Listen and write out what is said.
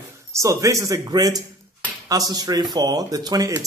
So this is a great accessory for the 2018.